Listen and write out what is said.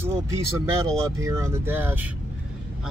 A little piece of metal up here on the dash.